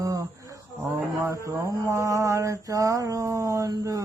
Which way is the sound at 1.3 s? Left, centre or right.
Right.